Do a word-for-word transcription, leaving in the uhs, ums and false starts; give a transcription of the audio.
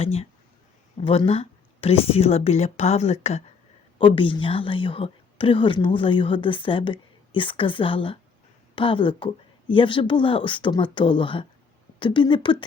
Вона присіла біля Павлика, обійняла його, пригорнула його до себе і сказала: "Павлику, я вже була у стоматолога, тобі не потрібно.